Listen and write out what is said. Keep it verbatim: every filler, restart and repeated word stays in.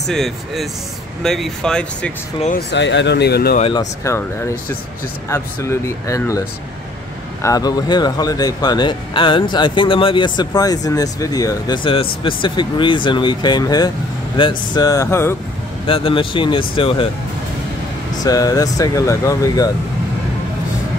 It's maybe five, six floors. I, I don't even know, I lost count, and it's just, just absolutely endless. Uh, but we're here at Holiday Planet, and I think there might be a surprise in this video. There's a specific reason we came here. Let's uh, hope that the machine is still here. So let's take a look. What have we got?